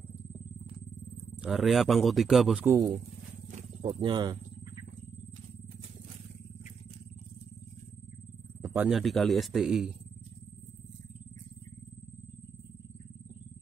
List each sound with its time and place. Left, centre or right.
1.4 s a man's voice: centre
3.5 s speech: right
8.6 s a man's voice: centre